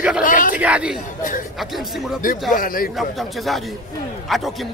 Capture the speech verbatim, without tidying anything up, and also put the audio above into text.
Gani? Lakini msimu uliopita unakuta mchezaji hata ukim